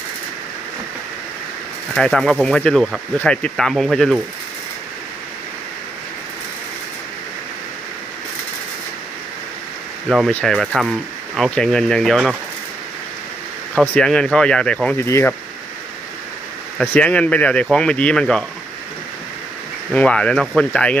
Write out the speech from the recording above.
ใครทำกับผมเขาจะรู้ครับ หรือใครติดตามผมเขาจะรู้ เราไม่ใช่ว่าทำเอาแค่เงินอย่างเดียวเนาะ เขาเสียเงินเขาอยากได้ของที่ดีครับ ถ้าเสียเงินไปแล้วได้ของไม่ดีมันก็ ยังว่าแล้วเนาะคนจ่ายเงิน